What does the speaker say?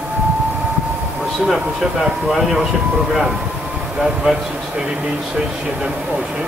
Maszyna posiada aktualnie 8 programów. Raz, 2, 3, 4, 5, 6, 7, 8.